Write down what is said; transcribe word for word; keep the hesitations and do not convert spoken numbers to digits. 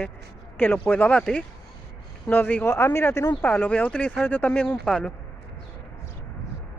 que lo puedo abatir. No digo, ah, mira, tiene un palo, voy a utilizar yo también un palo.